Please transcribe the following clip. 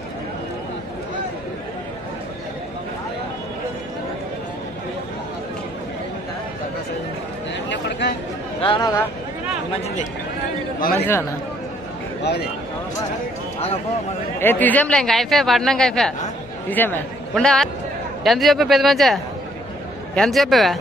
మంచిదేనా? ఏ తీసేంలే ఇంకా అయిపోయా, పడినాక అయిపోయా తీసేమే. ఉండవా? ఎంత చెప్పు పెద్ద మంచిగా, ఎంత చెప్పావా?